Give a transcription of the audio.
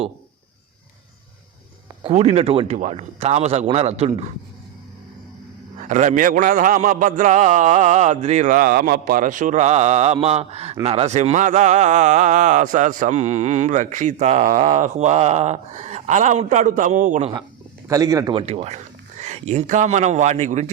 కూడినటువంటి వాడు, తామస గుణరతుండు. రమ్య గుణధామ భద్రాద్రి రామ పరశురామ నరసింహదాస సంరక్షితాహ్వా. అలా ఉంటాడు తమో గుణ కలిగినటువంటి వాడు. ఇంకా మనం వాడిని గురించి